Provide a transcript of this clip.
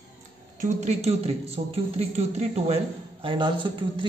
Q3 Q3. So Q3 Q3 12 and also Q3.